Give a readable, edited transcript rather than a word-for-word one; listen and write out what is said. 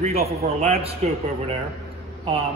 Read off of our LabScope over there.